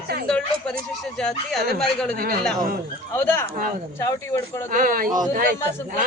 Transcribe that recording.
ಸಿಂದೊಳ್ಳು ಪರಿಶಿಷ್ಟ ಜಾತಿ ಅಲೆಮಾರಿಗಳು ನೀವೆಲ್ಲ, ಹೌದಾ? ಚಾವಟಿ ಹೊಡ್ಕೊಳ್ಳೋದು, ದುರ್ಗಮ್ಮ.